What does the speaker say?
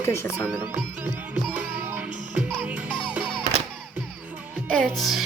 Köşe sanırım. Evet.